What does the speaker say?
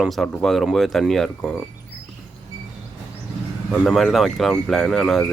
சாப்பிட்ருப்போம், அது ரொம்பவே தண்ணியாக இருக்கும். அந்த மாதிரி தான் வைக்கலாம்னு பிளான். ஆனால் அது.